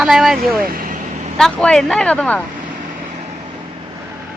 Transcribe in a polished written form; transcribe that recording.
नाही माझी होय, दाखवाय नाही का तुम्हाला?